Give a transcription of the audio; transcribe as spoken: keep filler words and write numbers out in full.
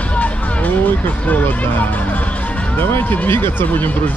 Ой, как холодно. Давайте двигаться будем, друзья.